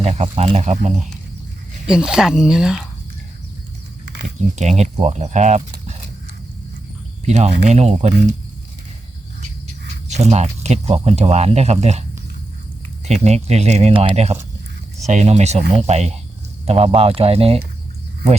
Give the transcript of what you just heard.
แล้วครับมันแล้วครับมันนี่ เป็นสั่นอยู่เนาะ จะกินแกงเห็ดปวกแล้วครับ พี่น้องเมนูเพิ่น ส่วนมากเห็ดปวกเพิ่นจะหวานเด้อครับเด้อ เทคนิคเล็กๆน้อยๆเด้อครับ ใส่หน่อไม้ส้มลงไป แต่ว่าบ่าวจอยใน เวอร์